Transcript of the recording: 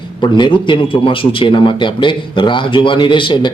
પણ નૈઋત્યનું ચોમાસું છે એના માટે આપણે રાહ જોવાની રહેશે. એટલે.